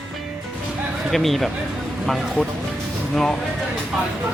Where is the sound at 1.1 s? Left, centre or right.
Centre.